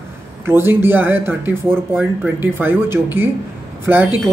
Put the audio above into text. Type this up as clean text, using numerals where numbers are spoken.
Closing दिया है 34.25, जो कि फ्लैट ही।